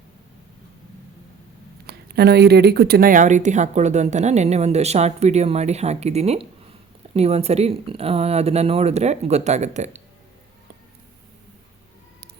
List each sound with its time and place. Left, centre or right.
1.9 s speech: right